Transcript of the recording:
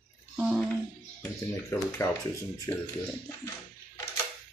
Same thing they cover couches and chairs with.